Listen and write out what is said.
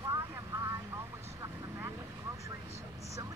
Why am I always stuck in the back with the groceries? Somebody.